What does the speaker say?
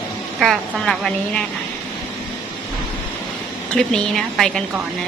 ก็สำหรับวันนี้นะ คลิปนี้นะ ไปกันก่อนนะ